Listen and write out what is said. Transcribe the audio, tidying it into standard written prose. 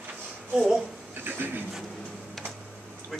Or we